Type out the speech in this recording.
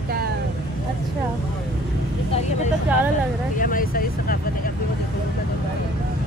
अच्छा, कितना प्यारा लग रहा है। ये हमारी सही सकाफत है।